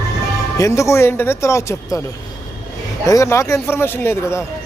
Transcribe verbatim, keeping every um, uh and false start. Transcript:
ఎందుకు ఏంటనేది తర్వాత చెప్తాను, ఎందుకంటే నాకు ఇన్ఫర్మేషన్ లేదు కదా.